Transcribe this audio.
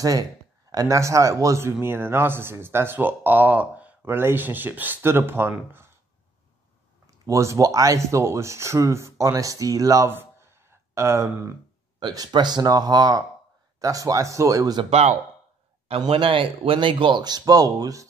Saying? And that's how it was with me and the narcissist. That's what our relationship stood upon, was what I thought was truth, honesty, love, expressing our heart. That's what I thought it was about. And when they got exposed,